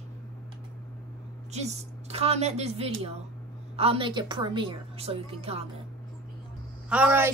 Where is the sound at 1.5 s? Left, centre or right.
Right.